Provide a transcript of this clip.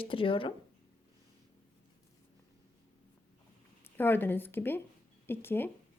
Gördüğünüz gibi 2.